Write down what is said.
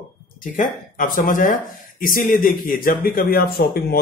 ठीक है, आप समझ आया। इसीलिए देखिए जब भी कभी आप शॉपिंग मॉल।